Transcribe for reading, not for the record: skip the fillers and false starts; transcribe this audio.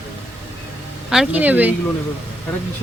আর কি নেবে? এইগুলো নেবে। এটা।